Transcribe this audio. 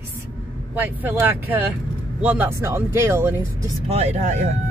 Wait for like one that's not on the deal and he's disappointed, aren't you?